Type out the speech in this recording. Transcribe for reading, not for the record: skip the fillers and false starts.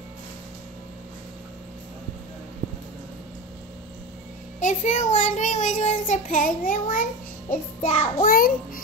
If you're wondering which one's the pregnant one, it's that one.